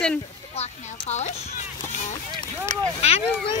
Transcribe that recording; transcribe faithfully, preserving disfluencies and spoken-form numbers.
Black nail polish. Andrew's.